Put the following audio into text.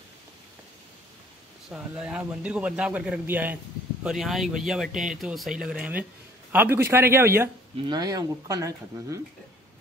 साला यहाँ मंदिर को बदनाम करके रख दिया है। और यहाँ एक भैया बैठे हैं तो सही लग रहे हैं हमें। आप भी कुछ खा रहे हैं क्या भैया? नहीं, हम गुटखा नहीं खाते हैं।